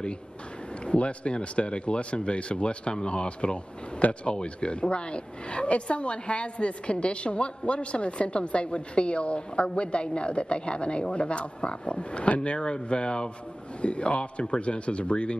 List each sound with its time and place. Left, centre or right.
0.8 s a woman's voice: left